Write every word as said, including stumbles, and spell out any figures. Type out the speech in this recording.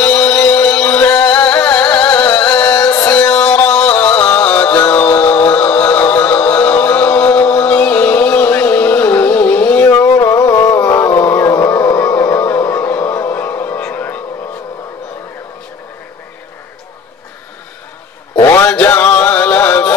للناس سراجا منيرا. وجعل.